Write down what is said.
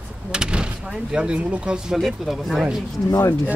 Die haben den Holocaust überlebt oder was? Nein, nein, die